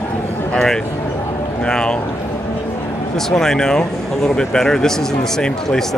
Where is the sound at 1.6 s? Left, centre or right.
Centre.